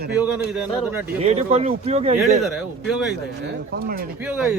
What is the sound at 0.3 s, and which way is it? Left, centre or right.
Speech, centre.